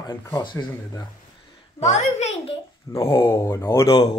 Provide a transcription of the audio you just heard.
And cross, isn't it? There? But are we playing it? No, no, no.